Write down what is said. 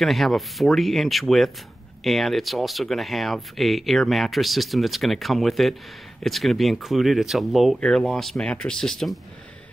Going to have a 40-inch width, and it's also going to have a air mattress system that's going to come with it. It's going to be included. It's a low air loss mattress system.